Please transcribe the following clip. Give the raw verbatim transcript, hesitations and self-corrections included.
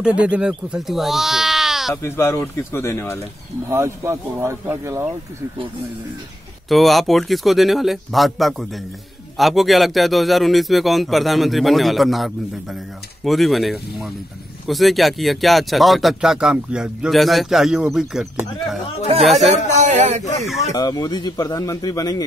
दे दे मैं कुशल तिवारी को। आप इस बार वोट किसको देने वाले हैं? भाजपा को। भाजपा के अलावा किसी को वोट नहीं देंगे। तो आप वोट किसको देने वाले? भाजपा को देंगे। आपको क्या लगता है दो हज़ार उन्नीस में कौन प्रधानमंत्री बनने वाला? प्रधानमंत्री बनेगा। मोदी बनेगा। मोदी बनेगा। उसने क्या किया, क्या अच्छा? बहुत अच्छा काम किया, जो जैसे? चाहिए वो भी करके दिखाया। जैसे आ, मोदी जी प्रधानमंत्री बनेंगे?